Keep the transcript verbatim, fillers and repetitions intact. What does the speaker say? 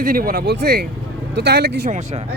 নিব না বলছি তো, তাহলে কি সমস্যা?